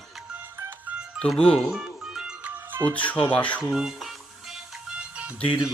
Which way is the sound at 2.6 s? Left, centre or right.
Right.